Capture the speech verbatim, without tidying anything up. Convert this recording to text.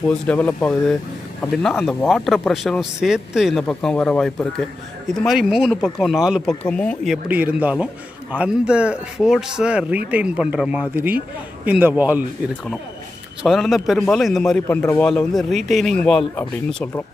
Force develop ஆகுது அப்படின்னா அந்த வாட்டர் ப்ரெஷரும் சேர்த்து இந்த பக்கம் வர வாய்ப்பு இருக்குது. இது மாதிரி மூணு பக்கம் நாலு பக்கமும் எப்படி இருந்தாலும் அந்த ஃபோர்ஸை ரீட்டைன் பண்ணுற மாதிரி இந்த வால் இருக்கணும். ஸோ அதனால தான் பெரும்பாலும் இந்த மாதிரி பண்ணுற வாலை வந்து ரீட்டைனிங் வால் அப்படின்னு சொல்கிறோம்.